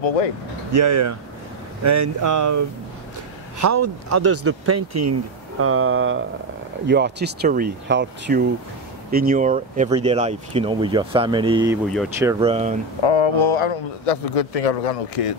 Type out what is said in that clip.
Way. Yeah. And how does the painting, your artistry, help you in your everyday life, you know, with your family, with your children? Well, I don't. That's a good thing. I don't got no kids.